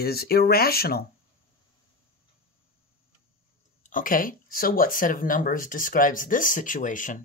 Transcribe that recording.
Is irrational. Okay, so what set of numbers describes this situation?